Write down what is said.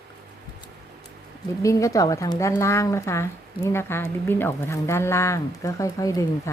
ริบบิ้นก็จะออกมาทางด้านล่างนะคะ นี่นะคะริบบิ้นออกมาทางด้านล่าง ก็ค่อยๆดึงค่ะ